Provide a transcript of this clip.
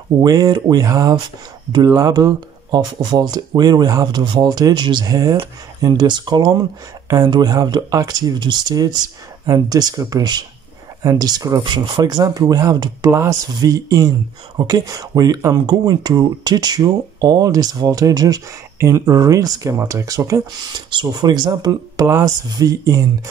Where we have the label of volt, where we have the voltages here in this column, and we have the active, the states and description. For example, we have the plus V in. Okay, I'm going to teach you all these voltages in real schematics. Okay, so for example, plus V in.